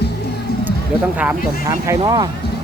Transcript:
เดี๋ยวต้องถามก่อนถามใครเนาะ